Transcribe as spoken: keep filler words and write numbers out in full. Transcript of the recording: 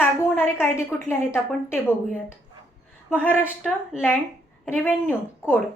लागू होणारे कायदे कुठले आहेत, आपण ते बघूयात. Maharashtra land revenue code.